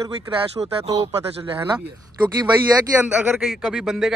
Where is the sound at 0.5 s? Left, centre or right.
Right.